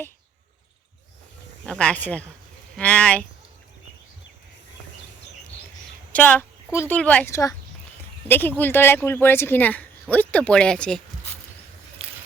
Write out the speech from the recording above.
ওকে আসছে দেখো। হ্যাঁ আয়, চ কুল তুলবো, আয় চ, দেখি কুলতলায় কুল পড়েছে কিনা। ওই তো পড়ে আছে।